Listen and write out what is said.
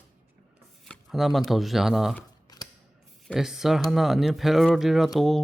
하나만 더 주세요. 하나. SR 하나 아니면 parallel이라도.